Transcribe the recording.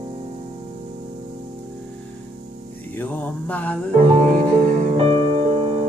You're my lady.